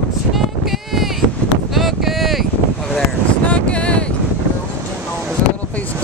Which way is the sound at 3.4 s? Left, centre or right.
Left.